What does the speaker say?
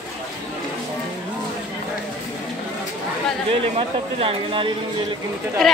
ले ले, मत तब तो जाएंगे, नारियल ले लेकिन।